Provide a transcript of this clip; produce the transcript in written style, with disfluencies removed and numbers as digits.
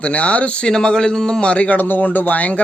ആ ഒരു സിനിമകളിൽ നിന്നും മറികടന്നുകൊണ്ട് ഭയങ്കര.